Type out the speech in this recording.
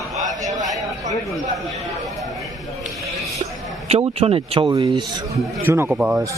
1426 જૂનો કપાસ.